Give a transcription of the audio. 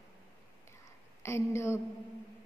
And